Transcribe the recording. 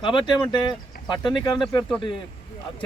కాబట్టి ఏమంటే పట్టణీకరణ పేరుతోటి.